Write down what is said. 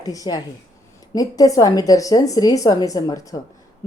पाठीशी आहे. नित्य स्वामी दर्शन. श्री स्वामी समर्थ.